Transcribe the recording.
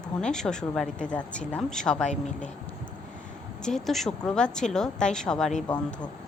বোনের শ্বশুরবাড়িতে যাচ্ছিলাম সবাই মিলে। যেহেতু শুক্রবার ছিল তাই সবারই বন্ধ।